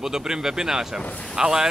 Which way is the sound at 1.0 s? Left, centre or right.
Left.